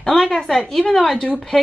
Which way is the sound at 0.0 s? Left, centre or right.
Centre.